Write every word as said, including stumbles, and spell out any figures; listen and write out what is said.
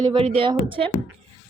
Delivery দেওয়া হচ্ছে।